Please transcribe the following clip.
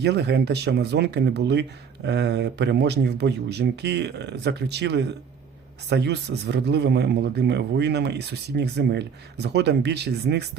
Є легенда, що амазонки не були переможні в бою. Жінки заключили союз з вродливими молодими воїнами із сусідніх земель. Згодом більшість з них.